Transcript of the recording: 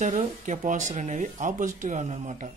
Capacitor అనేవి ఆపోజిట్గా ఉన్నమాట.